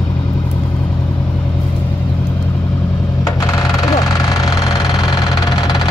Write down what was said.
(no speech)